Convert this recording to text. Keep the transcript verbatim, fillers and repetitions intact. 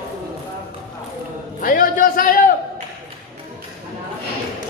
Ayo Jos, ayo.